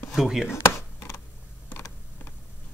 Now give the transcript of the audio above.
do here.